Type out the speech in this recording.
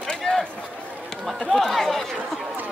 全くこっち見てない。